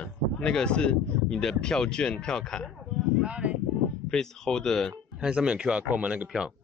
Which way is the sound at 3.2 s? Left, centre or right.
Centre.